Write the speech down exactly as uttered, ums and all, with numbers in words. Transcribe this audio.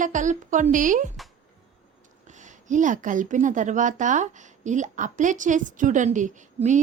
కలుపుకోండి. ఇలా కలిపిన తర్వాత ఇలా అప్లై చేసి చూడండి. మీ.